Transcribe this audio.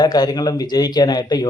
കാര്യങ്ങളും വിജയിക്കാനായിട്ട്.